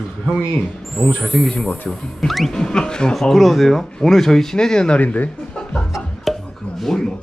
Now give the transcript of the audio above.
형이 너무 잘생기신 것 같아요. 너무 부끄러우세요? 오늘 저희 친해지는 날인데. 그럼 머리는.